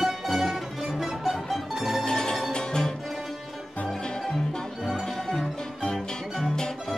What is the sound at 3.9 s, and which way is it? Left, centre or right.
Music, centre.